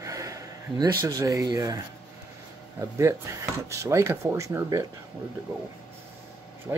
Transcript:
And this is a bit, it's like a Forstner bit. Where'd it go? It's like